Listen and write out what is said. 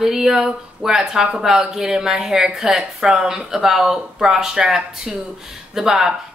Video where I talk about getting my hair cut from about bra strap to the bob.